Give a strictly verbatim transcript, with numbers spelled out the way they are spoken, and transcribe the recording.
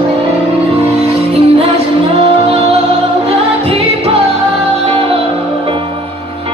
Imagine all the people.